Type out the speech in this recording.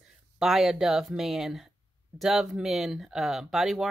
Buy a Dove Men body wash.